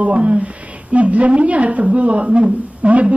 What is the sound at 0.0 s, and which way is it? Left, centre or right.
Speech, right.